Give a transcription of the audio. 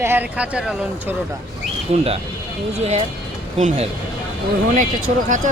হ্যার খাঁচার আলন ছোটটা। কোনটা? ওই যে হ্যার। কোন হের? ওই একটা ছোট খাঁচা।